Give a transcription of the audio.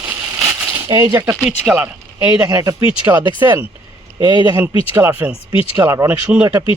এই যে একটা পিচ কালার, এই দেখেন একটা পিচ কালার দেখছেন, এই দেখেন peach colour friends, peach colour অনেক সুন্দর একটা পিচ।